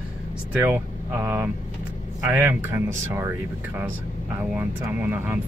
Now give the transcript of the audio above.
Still, I am kind of sorry because I'm on a hunt.